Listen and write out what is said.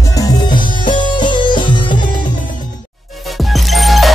(no speech)